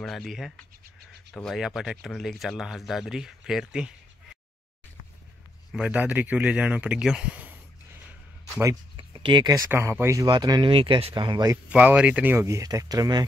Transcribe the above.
बना दी है। तो भाई आप ट्रैक्टर ने लेके चलना हंस दादरी फेरती। भाई दादरी क्यों ले जाना पड़ गयो भाई, के कैस कहाँ भाई इस बात ने नहीं कैस कहाँ भाई, पावर इतनी होगी है ट्रैक्टर में।